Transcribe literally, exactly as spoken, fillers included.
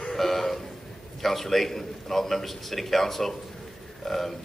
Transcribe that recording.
Um, Councillor Layton and all the members of the City Council. Um,